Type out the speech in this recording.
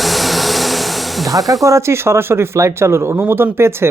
ঢাকা করাচি সরাসরি ফ্লাইট চালুর অনুমোদন পেয়েছে।